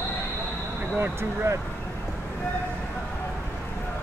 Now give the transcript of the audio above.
They're going two red.